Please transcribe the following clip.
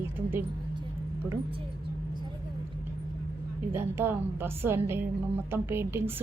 వెళ్తుంది ఇప్పుడు. ఇదంతా బస్సు అండి, మొత్తం పెయింటింగ్స్.